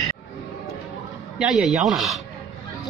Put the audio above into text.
ပျားရည်ရောင်းတာလား။